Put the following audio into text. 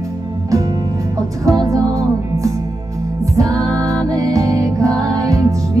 Odchodząc, zamykaj drzwi.